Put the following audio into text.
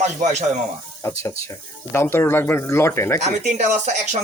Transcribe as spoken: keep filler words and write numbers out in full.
মাস বয়স হবে মামা। আচ্ছা আচ্ছা, দাম তো লাগবে লটে নাকি? আমি তিনটা বাচ্চা একসঙ্গে।